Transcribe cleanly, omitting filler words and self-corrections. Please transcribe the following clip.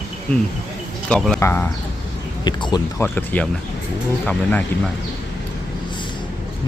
กรอบปลา เห็ดขนทอดกระเทียมนะโอ้ทำแล้วน่ากินมาก